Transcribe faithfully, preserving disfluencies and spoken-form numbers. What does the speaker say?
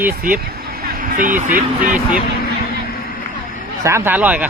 สิบ สี่สิบสี่สิบ สามถาดร้อยก็